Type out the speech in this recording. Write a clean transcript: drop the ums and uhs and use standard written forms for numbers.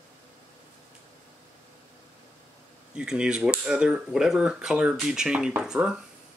You can use whatever color bead chain you prefer.